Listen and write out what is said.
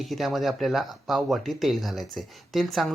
की त्यामध्ये आपल्याला पाव वाटी तेल घालायचे. तेल चांगलं.